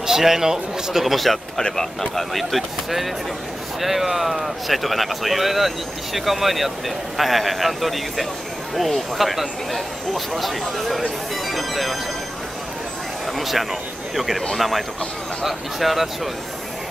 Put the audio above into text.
試合の告知とかもしあれば、なんか言っといて。試合ですか。試合は試合とかなんかそういう。この間に1週間前にやって、関東リーグ戦。おお、勝ったんで。おお、素晴らしい。そうです。やっちゃいました。もしよければお名前とかも。あ、石原翔です。